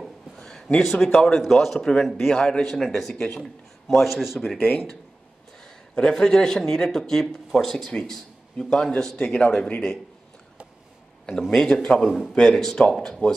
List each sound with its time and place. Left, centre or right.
0.4 s a sound: centre
1.0 s a man's voice: centre
1.8 s speech: centre
2.0 s a man's voice: centre
2.3 s speech: centre
2.8 s a man's voice: centre
3.2 s speech: centre
3.8 s a man's voice: centre
4.6 s speech: left
5.6 s speech: centre
11.2 s speech: centre
12.0 s a man's voice: centre